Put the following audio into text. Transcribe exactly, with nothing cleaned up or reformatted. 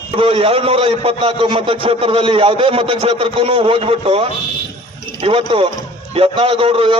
ಇದು ಎರಡ್ನೂರ ಇಪ್ಪತ್ನಾಲ್ಕು ಮತಕ್ಷೇತ್ರದಲ್ಲಿ ಯಾವುದೇ ಮತಕ್ಷೇತ್ರಕ್ಕೂ ಹೋಗ್ಬಿಟ್ಟು ಇವತ್ತು ಯತ್ನಾಳ್ ಗೌಡರು.